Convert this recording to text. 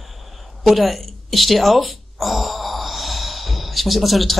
Oder ich stehe auf, oh, ich muss immer so eine